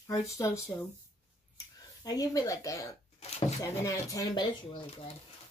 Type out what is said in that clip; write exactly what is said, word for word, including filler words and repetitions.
Hard stuff, so I give it like a seven out of ten, but it's really good.